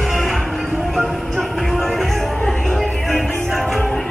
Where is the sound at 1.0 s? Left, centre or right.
Centre.